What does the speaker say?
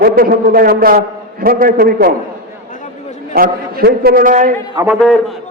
বৌদ্ধ সম্প্রদায় আমরা সংখ্যায় খুবই কম, আর সেই তুলনায় আমাদের।